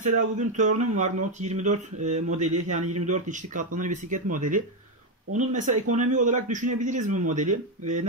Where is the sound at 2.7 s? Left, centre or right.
Right.